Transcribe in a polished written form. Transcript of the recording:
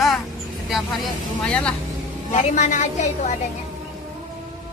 Setiap hari lumayan lah. Dari mana aja itu adanya?